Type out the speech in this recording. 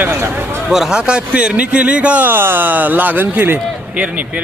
बरं, हा काय पेरणी केली का लागण केली? पेरणी.